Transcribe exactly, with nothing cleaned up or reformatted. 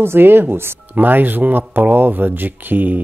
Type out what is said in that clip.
Erros. Mais uma prova de que